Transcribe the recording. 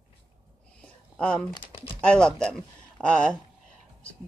I love them.